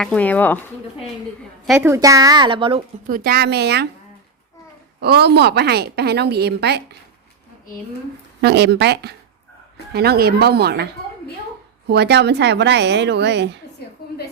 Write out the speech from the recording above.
รักแม่บ่ กินกาแฟดึก ใช้ถูจ้าแล้วบ่ลูกถูจ้าแม่ยัง โอ้หมวกไปให้น้องบีเอ็มไป เอ็ม น้องเอ็มไป ให้น้องเอ็มบ่หมวกนะ หัวเจ้ามันใส่บ่ได้ไอ้ลูกเอ้ย เสือคุ้มแต่